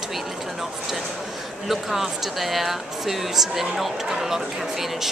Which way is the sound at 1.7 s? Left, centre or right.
Centre.